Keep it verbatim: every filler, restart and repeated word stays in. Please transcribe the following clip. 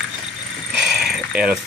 Add a